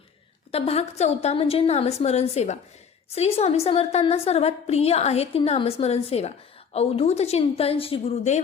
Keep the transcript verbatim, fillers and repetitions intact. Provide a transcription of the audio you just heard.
आता भाग चौथा म्हणजे नामस्मरण सेवा. श्री स्वामी समर्थांना सर्वात प्रिय आहे ती नामस्मरण सेवा. अवधूत चिंतन श्री गुरुदेव.